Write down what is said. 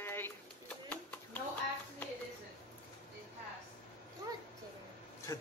No, actually it isn't. It passed. No, it didn't.